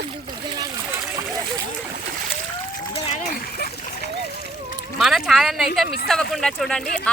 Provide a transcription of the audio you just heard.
మన ఛానల్ అయితే మిస్ అవ్వకుండా చూడండి.